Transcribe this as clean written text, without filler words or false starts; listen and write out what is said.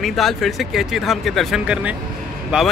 नैनीताल फिर से कैंची धाम के दर्शन करने। बाबा।